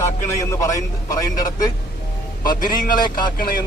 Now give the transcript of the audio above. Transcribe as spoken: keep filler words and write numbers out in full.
കാക്കണേ എന്ന് പറയു പറയേണ്ടിടത്ത് ബദരീങ്ങളെ കാക്കണേ എന്ന്.